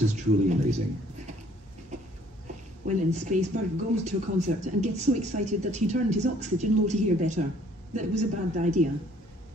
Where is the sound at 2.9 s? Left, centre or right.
Right.